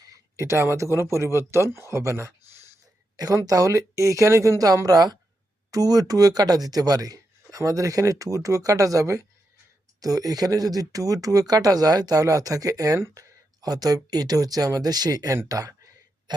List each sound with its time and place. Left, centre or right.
0.3 s speech: right
3.2 s speech: right